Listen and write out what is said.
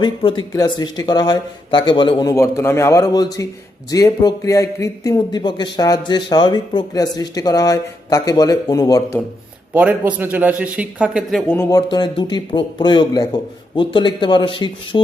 প্রতিক্রিয়া সৃষ্টি করা হয় তাকে বলে অনুবর্তন। আমি আবারও বলছি, যে প্রক্রিয়ায় কৃত্রিম উদ্দীপকের সাহায্যে স্বাভাবিক প্রক্রিয়া সৃষ্টি করা হয় তাকে বলে অনুবর্তন। পরের প্রশ্নে চলে আসে, শিক্ষাক্ষেত্রে অনুবর্তনের দুটি প্রয়োগ লেখো। উত্তর লিখতে পারো, শিশু।